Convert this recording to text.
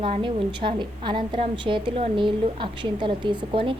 ఉంచాలి. అనంతరం చేతిలో నీళ్లు, అక్షింతలు తీసుకొని.